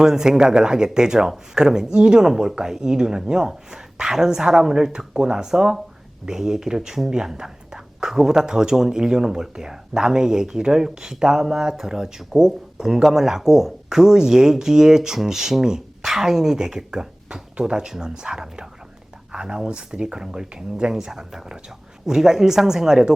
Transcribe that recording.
생각을 하게 되죠. 그러면 2류는 뭘까요? 2류는요, 다른 사람을 듣고 나서 내 얘기를 준비한답니다. 그거보다 더 좋은 인류는 뭘까요? 남의 얘기를 귀담아 들어주고 공감을 하고 그 얘기의 중심이 타인이 되게끔 북돋아 주는 사람이라 그럽니다. 아나운서들이 그런 걸 굉장히 잘한다 그러죠. 우리가 일상생활에도